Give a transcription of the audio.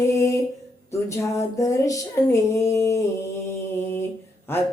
तुझ्या दर्शने.